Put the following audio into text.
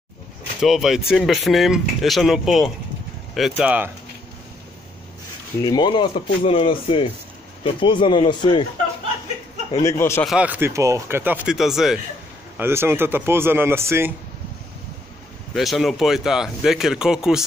טוב, העצים בפנים, יש לנו פה את הלימון או התפוז הננסי? תפוז הננסי. אני כבר שכחתי פה, כתבתי את הזה. אז יש לנו את התפוז הננסי, ויש לנו פה את הדקל קוקוס.